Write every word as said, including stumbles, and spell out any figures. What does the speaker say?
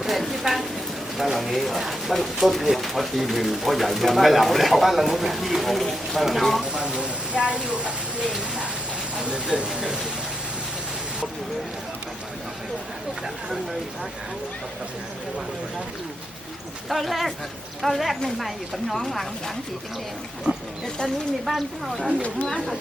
เกิดที่บ้าน บ้านหลังนี้บ้านต้นเหตุ พอตีหนึ่งพ่อใหญ่นอนไม่หลับแล้ว บ้านหลังนู้นเป็นที่ของบ้านหลังนี้บ้านนู้น ยายอยู่กับเหลนค่ะ ตอนแรกตอนแรกใหม่ๆอยู่กับน้องหลังหลังสีแดงๆค่ะแต่ตอนนี้มีบ้านเช่าแล้วอยู่ข้างล่างค่ะ